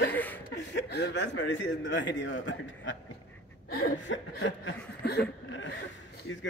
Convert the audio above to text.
The best part is he has no idea what we're talking about. He's gonna.